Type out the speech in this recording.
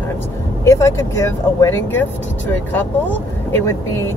If I could give a wedding gift to a couple, it would be